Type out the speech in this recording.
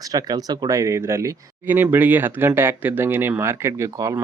Extra ಕೆಲಸ ಕೂಡ ಇದೆ ಇದರಲ್ಲಿ. ಹಾಗೆಯೇ ಬೆಳಿಗ್ಗೆ 10 ಗಂಟೆ ಆಗ್ತಿದ್ದಂಗೆ ಮಾರ್ಕೆಟ್ಗೆ ಕಾಲ್.